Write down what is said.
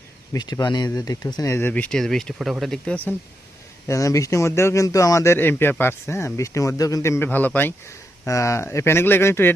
বৃষ্টি পানি এই যে দেখতে পাচ্ছেন, এই যে বৃষ্টি ফোটা ফোটা দেখতে পাচ্ছেন। বৃষ্টির মধ্যেও কিন্তু আমাদের এম্পিয়ার পাচ্ছে। হ্যাঁ, বৃষ্টির মধ্যেও কিন্তু এম্পিয়ার ভালো পাই। এই প্যানেলগুলো এখানে একটু রেট।